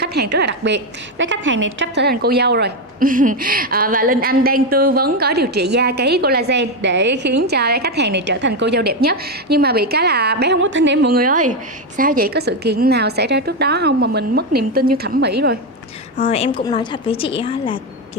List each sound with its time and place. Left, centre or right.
0.0 s a woman's voice: right
16.2 s a woman's voice: centre